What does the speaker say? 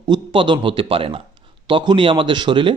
উৎপাদন হতে পারে না, তখনই আমাদের শরীরে।